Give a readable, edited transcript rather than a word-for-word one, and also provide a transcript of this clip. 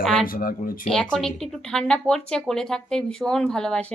আর এখন একটু একটু ঠান্ডা পড়ছে, কোলে থাকতে ভীষণ ভালোবাসে।